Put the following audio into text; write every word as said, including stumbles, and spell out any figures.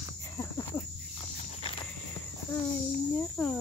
I know.